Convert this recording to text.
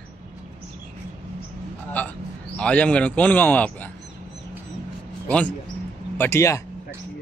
आजमगढ़ में। कौन गांव है आपका? कौन? पटिया।